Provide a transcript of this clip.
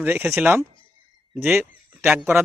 রেখেছিলাম যে ট্যাগ করা।